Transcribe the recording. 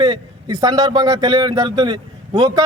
ఈ సందర్భంగా తెలియడం జరుగుతుంది. ఒక